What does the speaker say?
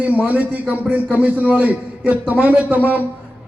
માનીતી company કમિશનવાળી એ તમામે તમામ.